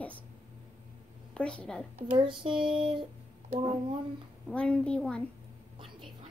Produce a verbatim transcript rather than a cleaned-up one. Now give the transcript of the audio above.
Yes. Versus mode. Versus one on one. One v one. One v one.